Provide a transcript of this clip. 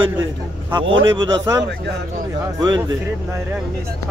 Bo'ldi. Haqqoniy bo'lasan. Bo'ldi.